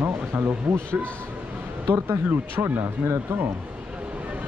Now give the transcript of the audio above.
¿No? Están los buses. Tortas luchonas, mira todo.